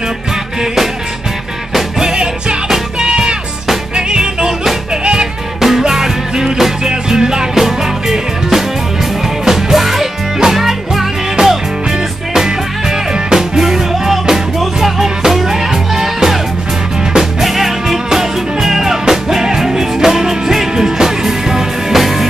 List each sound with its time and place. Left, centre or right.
2.0 s music: right
5.6 s music: centre
7.6 s music: centre
9.8 s music: centre
11.4 s music: right
13.3 s music: centre
21.9 s music: centre